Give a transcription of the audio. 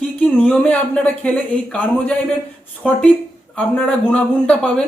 কি কি নিয়মে আপনারা খেলে এই কার্মোজাইমের সঠিক আপনারা গুণাগুণটা পাবেন।